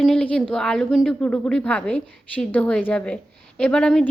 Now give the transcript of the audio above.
নিলে কিন্তু আলু কিন্তু পুরোপুরিভাবেই সিদ্ধ হয়ে যাবে। এবার আমি